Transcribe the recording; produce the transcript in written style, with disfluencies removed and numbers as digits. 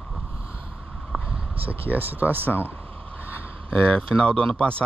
Isso aqui é a situação. Final do ano passado.